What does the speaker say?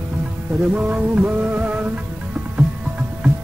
سەرما.